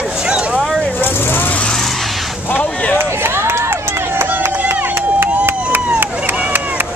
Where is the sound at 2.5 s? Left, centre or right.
Left.